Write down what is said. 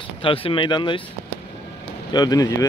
Taksim Meydan'dayız. Gördüğünüz gibi.